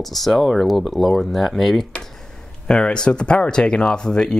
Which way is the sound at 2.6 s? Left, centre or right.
Centre.